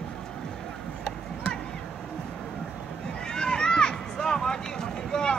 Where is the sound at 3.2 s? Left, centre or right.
Centre.